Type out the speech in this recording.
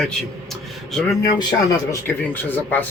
Leci. Żebym miał siana troszkę większe zapasy.